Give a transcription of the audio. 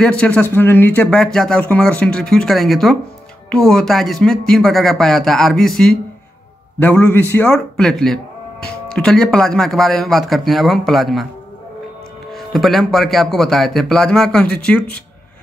Red cell suspension जो नीचे बैठ जाता है उसको हम अगर सेंट्रीफ्यूज करेंगे तो वो होता है जिसमें तीन प्रकार का पाया जाता है, RBC, WBC और प्लेटलेट। तो चलिए प्लाज्मा के बारे में बात करते हैं। अब हम प्लाज्मा, तो पहले हम पढ़ के आपको बताए थे। Plasma constitutes